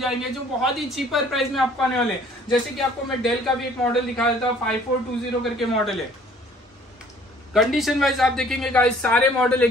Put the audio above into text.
जाएंगे जो बहुत ही चीपर प्राइस में आपको आने वाले हैं। जैसे कि आपको मैं डेल का भी एक मॉडल दिखा देता हूँ, 5420 करके मॉडल है। कंडीशन वाइज आप देखेंगे गाइस सारे मॉडल।